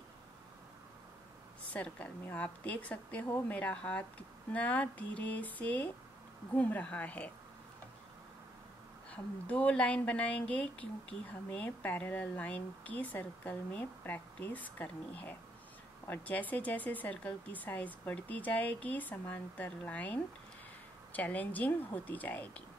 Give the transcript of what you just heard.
Circle में। आप देख सकते हो मेरा हाथ कितना धीरे से घूम रहा है। हम दो लाइन बनाएंगे क्योंकि हमें पैरेलल लाइन की सर्कल में प्रैक्टिस करनी है और जैसे जैसे सर्कल की साइज बढ़ती जाएगी समांतर लाइन चैलेंजिंग होती जाएगी।